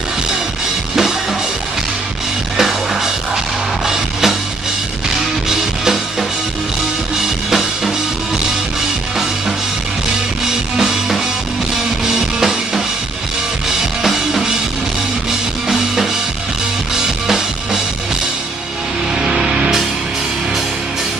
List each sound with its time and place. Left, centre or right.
2.5 s music: centre
10.8 s music: centre
14.0 s music: centre
16.9 s music: centre
19.1 s music: centre